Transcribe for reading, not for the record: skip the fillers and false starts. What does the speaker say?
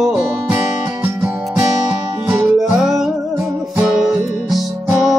You love us all.